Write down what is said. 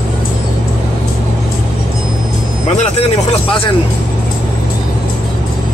Manden las tengan y mejor las pasen.